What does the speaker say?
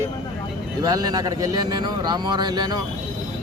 ఈవేళ నేను అక్కడికి వెళ్ళాను, నేను రామవరం వెళ్ళాను.